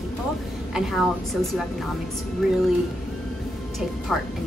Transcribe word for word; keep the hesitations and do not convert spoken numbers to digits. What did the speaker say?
People and how socioeconomics really take part in.